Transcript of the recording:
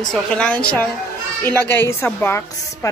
So, kailangan siyang ilagay sa box.